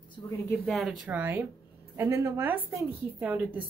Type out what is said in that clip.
So we're going to give that a try. And then the last thing he found at the